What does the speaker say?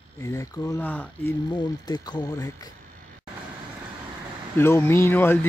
Ed eccolo là il Monte Korek. L'omino al di